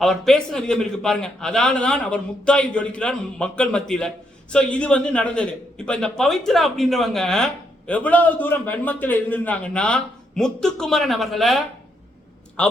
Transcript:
அவர் பேசின விதம் இருக்கு பாருங்க, அதால தான் அவர் முத்தாய் ஜொலிக்கிறார் மக்கள் மத்தியில. ஸோ இது வந்து நடந்தது. இப்ப இந்த பவித்ரா அப்படின்றவங்க எவ்வளவு தூரம் வன்மத்தில் இருந்திருந்தாங்கன்னா, முத்துக்குமரன் அவர்களை